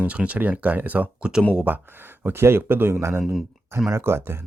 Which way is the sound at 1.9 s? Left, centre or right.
Right.